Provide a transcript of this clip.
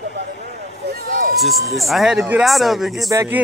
Just listen. I had to get out of it and get back in.